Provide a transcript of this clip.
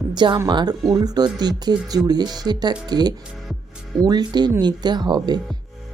জামার উল্টো দিকে জুড়ে সেটাকে উল্টে নিতে হবে।